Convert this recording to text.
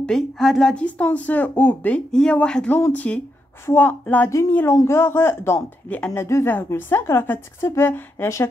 هاد la distance OB هي واحد l'entier fois la demi-longueur d'onde، لأن 2,5 راه كتكتب على شكل.